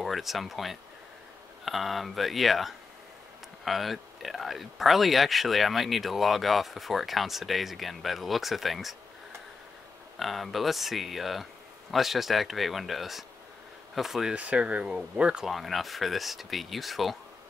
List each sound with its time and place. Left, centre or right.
0.0 s speech: centre
10.1 s speech: centre
14.3 s speech: centre
15.4 s speech: centre